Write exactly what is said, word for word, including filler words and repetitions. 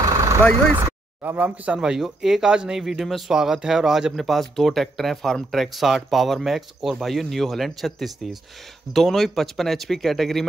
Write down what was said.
भाइयों इस राम राम किसान भाइयों, एक आज नई वीडियो में स्वागत है। और आज अपने पास दो ट्रैक्टर हैं, फार्म ट्रैक साठ पावर मैक्स और भाइयों न्यू हॉलैंड छत्तीस तीस, दोनों ही पचपन एचपी कैटेगरी में।